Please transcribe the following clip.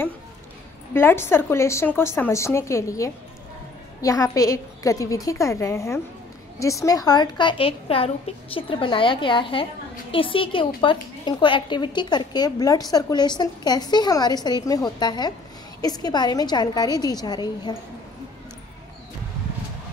Blood circulation को समझने के लिए यहाँ पे एक गतिविधि कर रहे हैं जिसमें हार्ट का एक प्रारूपिक चित्र बनाया गया है। इसी के ऊपर इनको एक्टिविटी करके ब्लड सर्कुलेशन कैसे हमारे शरीर में होता है इसके बारे में जानकारी दी जा रही है।